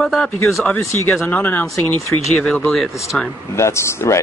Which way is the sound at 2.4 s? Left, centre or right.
Centre.